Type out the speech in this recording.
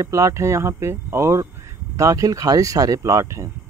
Plot हैं यहाँ पे और दाखिल खारिज सारे प्लाट हैं।